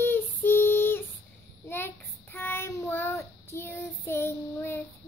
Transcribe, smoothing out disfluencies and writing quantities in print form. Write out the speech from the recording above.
Next time, won't you sing with